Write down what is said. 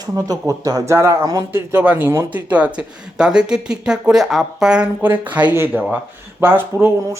তো করতে হয়। যারা আমন্ত্রিত বা নিমন্ত্রিত আছে তাদেরকে ঠিকঠাক করে আপ্যায়ন করে খাইয়ে দেওয়া বা পুরো।